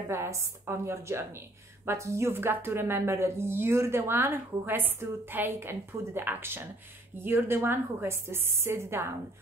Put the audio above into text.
Best on your journey. But you've got to remember that you're the one who has to take and put the action. You're the one who has to sit down.